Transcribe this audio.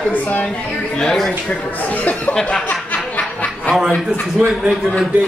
Sign. Yes. Crickets. All right, this is Lynn making her debut.